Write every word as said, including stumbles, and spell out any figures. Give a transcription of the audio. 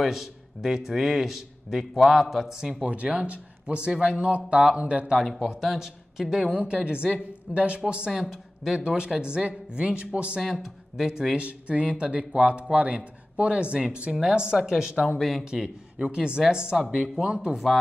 D três, D quatro, assim por diante, você vai notar um detalhe importante, que D um quer dizer dez por cento, D dois quer dizer vinte por cento, D três, trinta por cento, D quatro, quarenta por cento. Por exemplo, se nessa questão bem aqui eu quisesse saber quanto vale